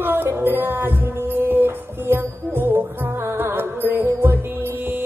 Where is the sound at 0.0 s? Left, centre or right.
Right.